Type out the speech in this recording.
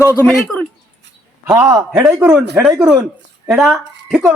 তুমি। হেডাই করুন। হ্যাঁ, হেডাই করুন, হেডাই করুন, এটা ঠিক।